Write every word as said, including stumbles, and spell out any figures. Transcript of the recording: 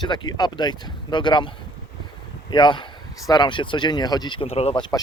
Taki update dogram. Ja staram się codziennie chodzić, kontrolować.